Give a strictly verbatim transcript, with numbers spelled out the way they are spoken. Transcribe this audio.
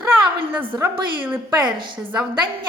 Правильно зробили перше завдання.